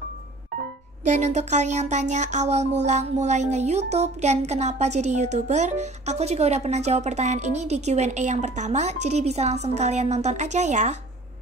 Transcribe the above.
Dan untuk kalian yang tanya awal mula mulai nge-YouTube dan kenapa jadi YouTuber, aku juga udah pernah jawab pertanyaan ini di Q&A yang pertama, jadi bisa langsung kalian nonton aja ya.